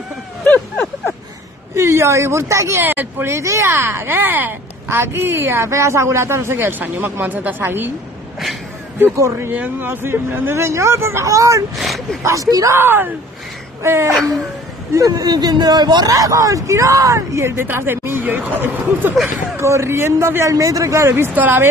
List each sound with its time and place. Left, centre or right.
1.8 s a woman's voice: right
9.1 s speech: right
9.5 s speech: right
11.7 s speech: centre
12.2 s speech: right
12.7 s a woman's voice: right
14.1 s speech: centre
14.9 s speech: right
19.5 s speech: right
21.0 s a woman's voice: right